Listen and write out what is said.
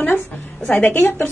O sea, de aquellas personas.